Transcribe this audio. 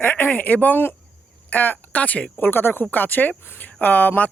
এবং কাছে, কলকাতার খুব কাছে, মাত্র।